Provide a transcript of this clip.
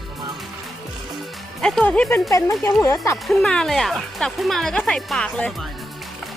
ไอตัวที่เป็นๆเมื่อกี้หูจะจับขึ้นมาเลยอ่ะ จับขึ้นมาแล้วก็ใส่ปากเลย สบายนะ